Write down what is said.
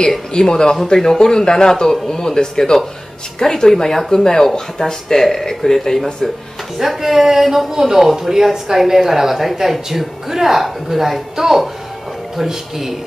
いいものは本当に残るんだなと思うんですけど、しっかりと今役目を果たしてくれています。地酒の方の取扱い銘柄はだいたい10蔵ぐらいと取引。